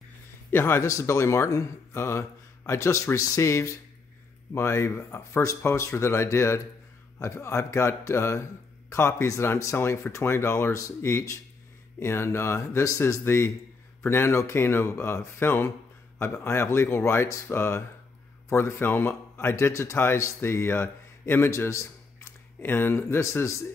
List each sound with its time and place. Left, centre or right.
0.5 s speech: left
0.8 s speech: left
22.7 s speech: left